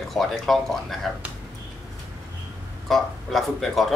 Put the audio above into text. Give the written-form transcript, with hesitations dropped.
คอร์ดให้คล่องก่อนนะครับ ก็เวลาฝึกเปลี่ยนคอร์ด